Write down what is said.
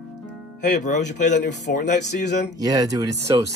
Hey bro, did you play that new Fortnite season? Yeah, dude, it's so